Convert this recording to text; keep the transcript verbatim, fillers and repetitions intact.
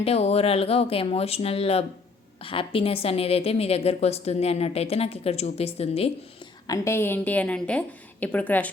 అంటే ఓవరాల్గా ఒక ఎమోషనల్ హ్యాపీనెస్ అనేది అయితే మీ దగ్గరకు వస్తుంది అన్నట్టయితే నాకు ఇక్కడ చూపిస్తుంది. అంటే ఏంటి అని అంటే ఇప్పుడు క్రష్.